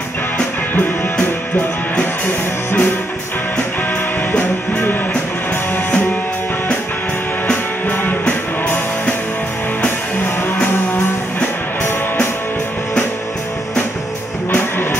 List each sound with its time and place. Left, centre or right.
2.2 s music: left
4.3 s music: left
7.9 s music: left
14.5 s music: left